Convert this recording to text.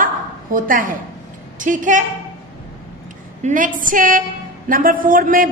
होता है। ठीक है, नेक्स्ट है नंबर 4 में।